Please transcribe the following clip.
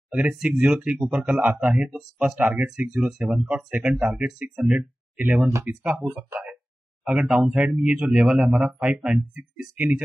अगर ये 603 के ऊपर कल आता है तो फर्स्ट टारगेट 607 का और second target 611 rupees का हो सकता है। अगर डाउन साइड में ये जो लेवल है हमारा 596, इसके नीचे।